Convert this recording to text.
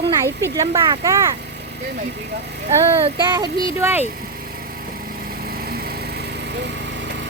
รงไหนปิดลำบากก็ แก้ใหม่อีกทีครับ เออ แก้ให้พี่ด้วย